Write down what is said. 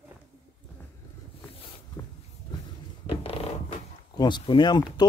Cum spuneam, tot.